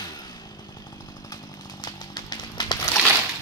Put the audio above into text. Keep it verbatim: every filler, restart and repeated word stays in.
(no speech)